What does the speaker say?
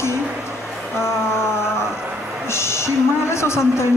Și mai ales o să întâlnim.